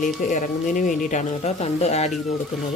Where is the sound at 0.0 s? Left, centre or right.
Left.